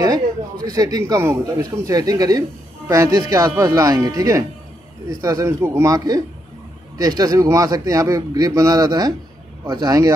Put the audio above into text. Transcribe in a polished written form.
है उसकी सेटिंग कम हो गई, तो अब इसको हम सेटिंग करीब 35 के आसपास लाएंगे, ठीक है। इस तरह से हम इसको घुमा के टेस्टर से भी घुमा सकते हैं, यहाँ पे ग्रिप बना रहता है, और चाहेंगे।